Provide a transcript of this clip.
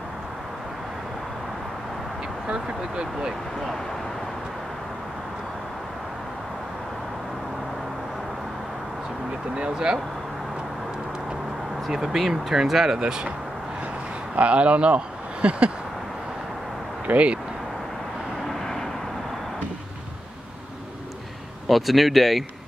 A perfectly good blade. Wow. So we can get the nails out. See if a beam turns out of this. I don't know. Great. It's a new day.